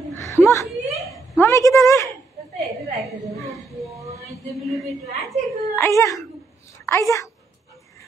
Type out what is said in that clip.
Mummy किधर है? Eyes eyes.